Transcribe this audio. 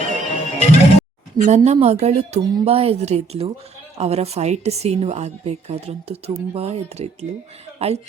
ನನ್ನ ಮಗಳು ತುಂಬ ಹೆದರಿದ್ಲು. ಅವರ ಫೈಟ್ ಸೀನು ಆಗಬೇಕಾದ್ರಂತೂ ತುಂಬ ಹೆದರಿದ್ಲು.